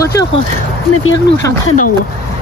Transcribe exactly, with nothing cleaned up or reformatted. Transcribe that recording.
我这会儿那边路上看到我。